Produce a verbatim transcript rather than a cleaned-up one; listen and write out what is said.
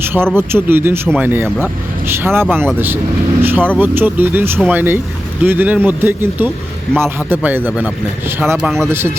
সর্বোচ্চ দুই দিন সময় নেই আমরা সারা বাংলাদেশে, সর্বোচ্চ দুই দিন সময় নেই, দুই দিনের মধ্যেই কিন্তু মাল হাতে পেয়ে যাবেন আপনি সারা বাংলাদেশে।